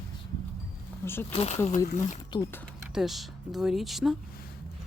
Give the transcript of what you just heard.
Вже трохи видно. Тут теж дворічна.